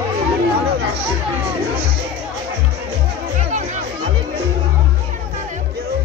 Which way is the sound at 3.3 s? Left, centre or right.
Right.